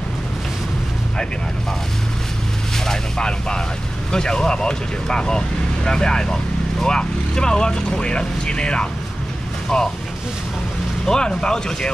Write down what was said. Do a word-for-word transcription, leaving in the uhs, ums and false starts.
来边来两百，来两百两百来，阁食蚵仔无？烧一两百箍，有人欲爱无？蚵仔，这摆蚵仔足贵啦，真的啦，哦，蚵仔两百块少一个。